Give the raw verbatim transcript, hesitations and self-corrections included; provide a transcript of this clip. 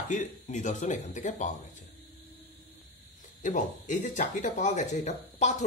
চাকির নিদর্শন এখান থেকে পাওয়া গেছে। এবং এই যে চাকিটা পাওয়া গেছে এটা পাথর।